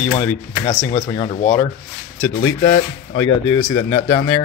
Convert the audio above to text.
You want to be messing with when you're underwater. To delete that, all you got to do is see that nut down there.